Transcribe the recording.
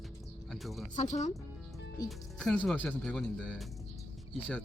아니, 그거보다 3,000원? 큰 수박 씨앗은 100원인데 이 씨앗.